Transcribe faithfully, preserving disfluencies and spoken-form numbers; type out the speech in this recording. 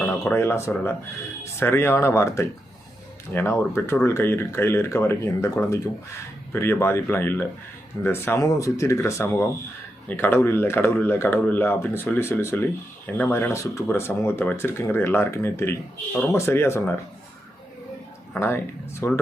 நான் குறையெல்லாம் சொல்லலை, சரியான வார்த்தை. ஏன்னா ஒரு பெற்றோர்கள் கை கையில் இருக்க வரைக்கும் எந்த குழந்தைக்கும் பெரிய பாதிப்புலாம் இல்லை. இந்த சமூகம், சுற்றி இருக்கிற சமூகம், நீ கடவுள் இல்லை, கடவுள் இல்லை, கடவுள் இல்லை அப்படின்னு சொல்லி சொல்லி சொல்லி என்ன மாதிரியான சுற்றுப்புற சமூகத்தை வச்சுருக்குங்கிறது எல்லாருக்குமே தெரியும். அவர் ரொம்ப சரியாக சொன்னார். ஆனால் சொல்கிற.